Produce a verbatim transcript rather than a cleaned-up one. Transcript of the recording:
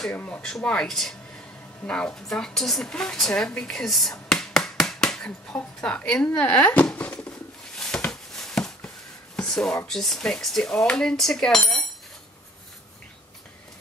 Too much white. Now that doesn't matter because I can pop that in there. So I've just mixed it all in together.